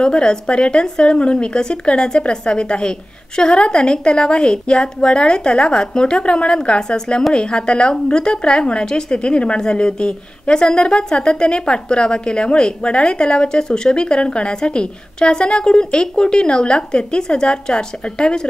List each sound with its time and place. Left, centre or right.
0.0 s a woman's voice: centre